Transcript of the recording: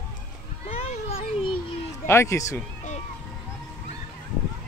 Ai, Kisu.